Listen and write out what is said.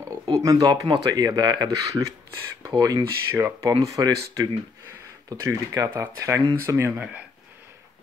Men da på en måte er det slutt på innkjøpene for ei stund. Da tror ikke jeg at jeg trenger så mye mer.